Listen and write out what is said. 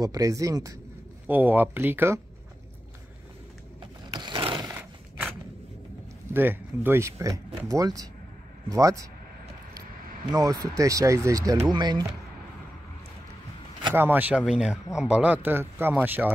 Vă prezint o aplică de 12 volți, wați, 960 de lumeni. Cam așa vine ambalată, cam așa.